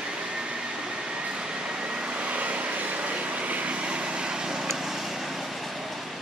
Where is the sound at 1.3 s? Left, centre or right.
Right.